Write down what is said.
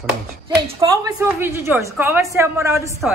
Exatamente. Gente, qual vai ser o vídeo de hoje? Qual vai ser a moral da história?